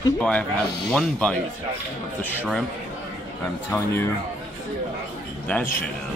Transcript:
I have had one bite of the shrimp, and I'm telling you, that shit is.